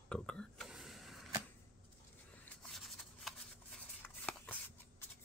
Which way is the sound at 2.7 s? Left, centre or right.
Centre.